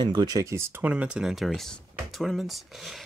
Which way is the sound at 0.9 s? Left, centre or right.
Right.